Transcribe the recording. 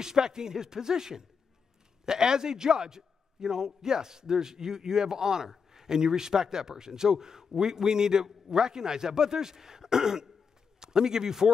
Respecting his position. As a judge, yes, you have honor and you respect that person. So we need to recognize that. But there's, let me give you four.